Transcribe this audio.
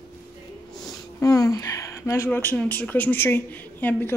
Nice relaxing into the Christmas tree. Yeah, because.